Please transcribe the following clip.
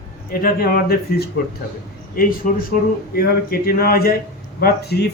এটাকে আমাদের ফিক্সড করতে হবে। এই সরু সরু এভাবে কেটে নেওয়া যায় বা 3।